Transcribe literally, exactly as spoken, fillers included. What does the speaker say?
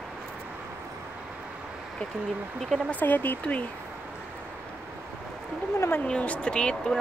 Kahit hindi mo, hindi ka na masaya dito eh. Tingnan mo naman yung street. Wala.